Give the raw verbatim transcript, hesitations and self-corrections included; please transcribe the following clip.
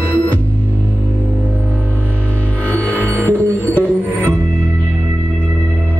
(no speech)